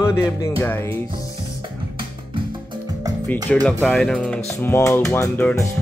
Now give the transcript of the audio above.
Good evening, guys. Feature lang tayo ng small wonder na.